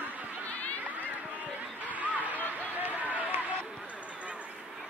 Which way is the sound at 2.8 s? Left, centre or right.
Right.